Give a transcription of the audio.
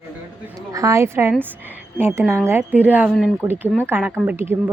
Hi friends, நேற்று நாங்கள் திரு ஆவினன்குடிக்கும் கணக்கம்பட்டிக்கும்.